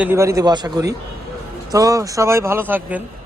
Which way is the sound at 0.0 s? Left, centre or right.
Centre.